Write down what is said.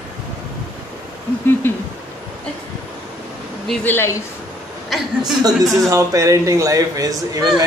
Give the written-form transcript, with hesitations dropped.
Busy life. So this is how parenting life is. Even